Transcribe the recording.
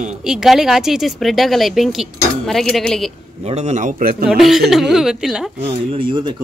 ಈ ಗಾಳಿಗೆ ಆಚೆ ಈಚೆ ಸ್ಪ್ರೆಡ್ ಆಗಲ್ಲ ಈ ಬೆಂಕಿ ಮರ ಗಿಡಗಳಿಗೆ. ನೋಡೋಣ, ನಾವು ಪ್ರಯತ್ನ ನಮಗೂ ಗೊತ್ತಿಲ್ಲ. ಇಲ್ಲ, ಇವ್ರದೇ.